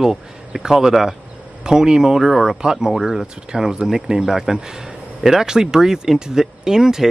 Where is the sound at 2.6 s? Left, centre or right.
Centre.